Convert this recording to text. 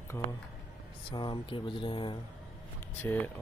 को शाम के बज रहे हैं 6।